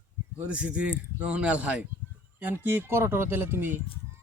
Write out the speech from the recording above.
পরিস্থিতি তখন এলাই। এখন কি করো টরো তাহলে তুমি?